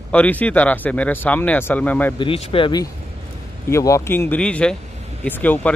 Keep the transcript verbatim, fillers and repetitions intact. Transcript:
और इसी तरह से मेरे सामने, असल में मैं ब्रिज पे अभी, ये वॉकिंग ब्रिज है, इसके ऊपर।